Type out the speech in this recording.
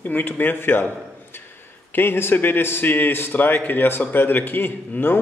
E muito bem afiado. Quem receber esse striker e essa pedra aqui, não